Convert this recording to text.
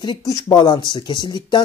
Elektrik güç bağlantısı kesildikten